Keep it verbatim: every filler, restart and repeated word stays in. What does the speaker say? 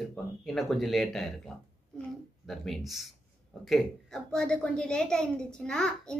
இருப்பாங்க, இன்னும் கொஞ்சம் லேட்டாக இருக்கலாம். ம். That means okay. அப்போ அது கொஞ்சம் லேட்டாக இருந்துச்சுன்னா.